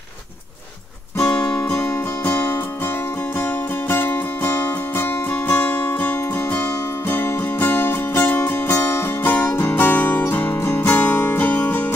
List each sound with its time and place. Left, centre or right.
1.4 s music: left
2.2 s music: left
3.9 s music: left